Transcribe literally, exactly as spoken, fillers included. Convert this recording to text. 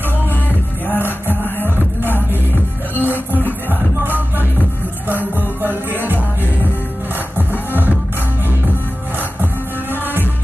प्यार रखा है बतला दे, कर ले थोड़ी प्यार मोहब्बत, कुछ पल दो पल के बाद।